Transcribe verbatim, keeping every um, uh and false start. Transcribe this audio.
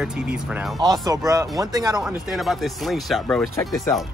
T Vs for now. Also, bro, one thing I don't understand about this slingshot, bro, is check this out.